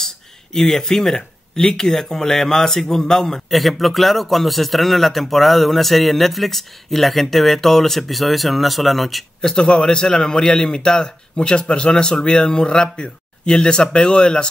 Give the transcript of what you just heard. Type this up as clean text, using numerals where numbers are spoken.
Y efímera, líquida, como la llamaba Zygmunt Bauman. Ejemplo claro, cuando se estrena la temporada de una serie en Netflix y la gente ve todos los episodios en una sola noche. Esto favorece la memoria limitada. Muchas personas olvidan muy rápido. Y el desapego de las